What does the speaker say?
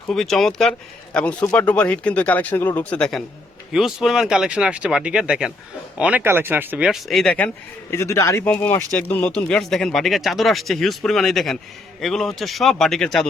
খুবই চমৎকার এবং super duper hit কিন্তু কালেকশনগুলো ঢুকছে। দেখেন হিউজ পরিমাণ কালেকশন আসছে বাটিকের, দেখেন অনেক কালেকশন আসছে ভিউয়ার্স। এই দেখেন এই যে দুটো আরি পম্পম আসছে একদম নতুন ভিউয়ার্স। দেখেন বাটিকের চাদর আসছে হিউজ পরিমাণ। এই দেখেন এগুলো হচ্ছে সব বাটিকের চাদর।